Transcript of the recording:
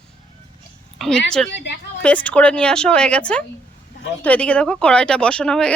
Mixture paste করে নিয়ে আসা হয়ে গেছে। তো এদিকে দেখো কড়াইটা বসানো হয়ে।